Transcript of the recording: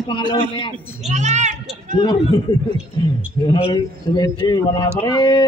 Pangalawa na yan. 17, wala pa rin.